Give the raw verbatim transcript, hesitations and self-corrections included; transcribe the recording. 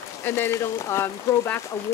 And then it'll um, grow back a